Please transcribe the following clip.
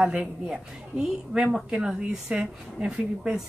Alegría. Y vemos que nos dice en Filipenses.